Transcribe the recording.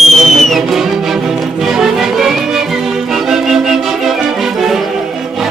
(no speech)